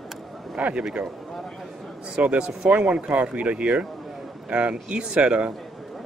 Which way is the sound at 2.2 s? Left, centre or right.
Right.